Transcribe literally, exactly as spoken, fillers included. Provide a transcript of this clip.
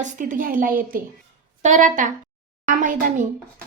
व्यवस्थित घ्यायला येते. तर आता हा मैदा मी.